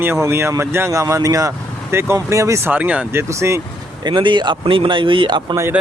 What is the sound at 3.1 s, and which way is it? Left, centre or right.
Speech, right.